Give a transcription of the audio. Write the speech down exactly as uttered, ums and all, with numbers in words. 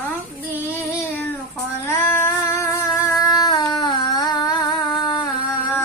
Rabbil.